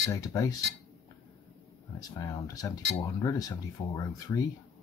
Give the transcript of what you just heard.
Database, and it's found a 7400, a 7403,